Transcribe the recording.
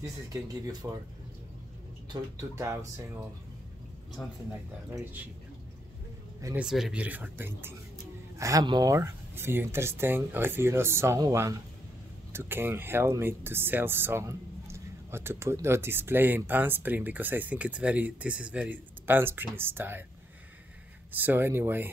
This is can give you for 2,000 or something like that, very cheap. And it's very beautiful painting. I have more if you're interested, or if you know someone to can help me to sell some or to put or display in Palm Spring, because I think it's very, this is very Palm Spring style. So anyway.